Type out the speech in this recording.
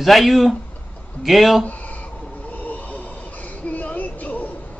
Is that you, Gale?